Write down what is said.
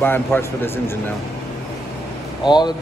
Buying parts for this engine now. All the